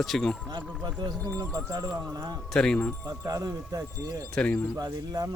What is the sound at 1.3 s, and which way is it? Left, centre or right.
Speech, right.